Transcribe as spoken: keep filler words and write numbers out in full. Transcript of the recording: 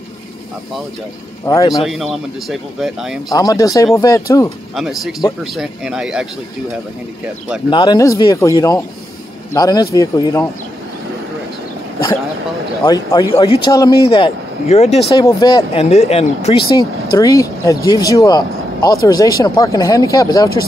I apologize. Just All right, man. So you know, I'm a disabled vet. I am. I'm a disabled vet too. I'm at sixty percent, and I actually do have a handicap placard. Not in this vehicle, you don't. Not in this vehicle, you don't. You're correct, sir. I apologize. Are, are you are you telling me that you're a disabled vet and and precinct three has gives you a authorization to park in a handicap? Is that what you're